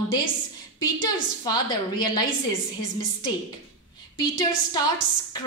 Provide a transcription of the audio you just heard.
This, Peter's father realizes his mistake. Peter starts